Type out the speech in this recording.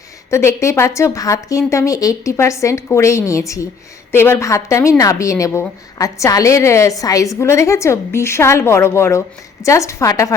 তো দেখতেই পাচ্ছ ভাত কিন্তু আমি 80% করেই নিয়েছি। তো এবার ভাতটা আমি নাবিয়ে নেব। আর চালের সাইজগুলো দেখেছো, বিশাল বড় বড়, জাস্ট ফাটাফাটি।